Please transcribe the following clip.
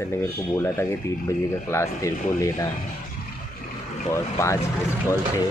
ने मेरे को बोला था कि 3 बजे का क्लास तेरे को लेना है और 5 मिस कॉल थे।